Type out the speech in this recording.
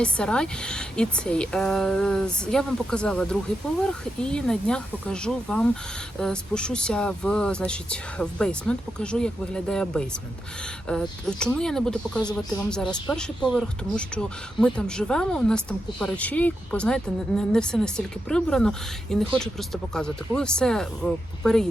Сарай і цей. Я вам показала другий поверх, і на днях покажу вам, спущуся значить, в basement, покажу, як виглядає basement. Чому я не буду показувати вам зараз перший поверх? Тому що ми там живемо, у нас там купа речей, купа, знаєте, не все настільки прибрано, і не хочу просто показувати. Коли все переїде.